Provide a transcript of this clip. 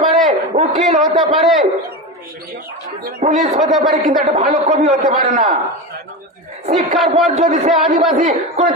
পারে, উকিল হতে পারে, পুলিশ হতে পারে, কিন্তু একটা ভালো কবি হতে পারে না। শিক্ষার পর যদি সে আদিবাসী কোন।